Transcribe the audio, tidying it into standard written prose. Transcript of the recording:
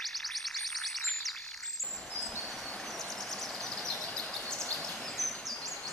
(no speech)